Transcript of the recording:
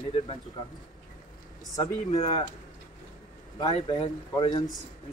Candidate बन चुका हूँ। सभी मेरा भाई बहन कॉलेजन्स।